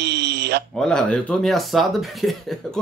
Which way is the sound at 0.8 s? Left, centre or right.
Centre.